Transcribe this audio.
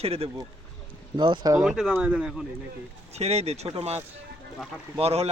ছেড়ে দেবো। দাও, ছেড়ে দাও। কমেন্টে জানাই দেন এখনই নাকি? ছেড়েই দে, ছোট মাছ বড় হলে।